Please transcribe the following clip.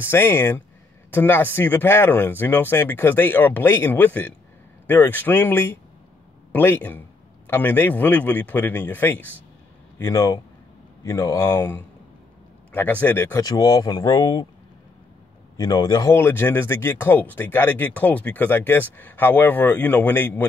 Saying to not see the patterns, you know what I'm saying? Because they are blatant with it. They're extremely blatant. I mean, they really, really put it in your face. You know, like I said, they cut you off on the road. You know, their whole agenda is to get close. They got to get close because I guess, however, you know, when